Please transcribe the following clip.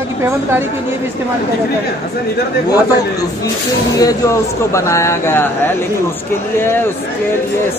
की पेवंदकारी के लिए भी इस्तेमाल किया जाता है। वो तो उसी के लिए जो उसको बनाया गया है, लेकिन उसके लिए।